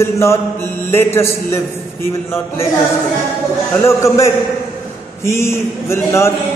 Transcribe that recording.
Will not let us live. He will not let us live. Hello, come back. He will not.